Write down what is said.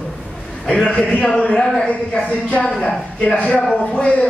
Hay una Argentina vulnerable a gente que hace changa, que la lleva como puede.